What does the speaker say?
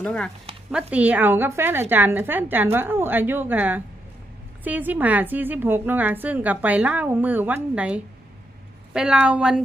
เนาะค่ะ มาตีเอากับแฟนอาจารย์ แฟนอาจารย์ว่า เอ้า อายุก็ 45 46 เนาะค่ะ ซึ่งก็ไปลาวมื้อวันใด ไปลาววัน